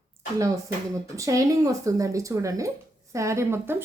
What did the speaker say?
ఇలా వస్తుంది మొత్తం షైనింగ్ వస్తుందండి. చూడండి, శారీ మొత్తం.